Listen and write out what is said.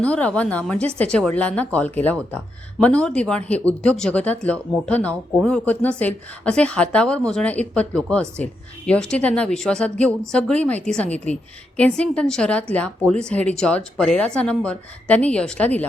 मनोहररावांना म्हणजेच त्याच्या वडिलांना कॉल केला होता. मनोहर दिवाण हे उद्योग जगतातलं मोठं नाव, कोणी ओळखत नसेल असे हातावर मोजण्याइतपत लोक असतील. यशने त्यांना विश्वासात घेऊन सगळी माहिती सांगितली. केन्सिंग्टन शहरातल्या पोलीस हेड जॉर्ज परेराचा नंबर त्यांनी यशला दिला.